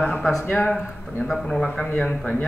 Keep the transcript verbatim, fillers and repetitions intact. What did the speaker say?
Atasnya ternyata penolakan yang banyak.